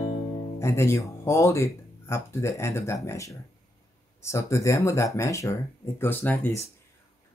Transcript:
And then you hold it up to the end of that measure. So to demo that measure, it goes like this.